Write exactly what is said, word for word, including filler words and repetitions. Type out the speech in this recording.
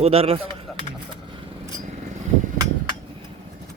उदाहरण.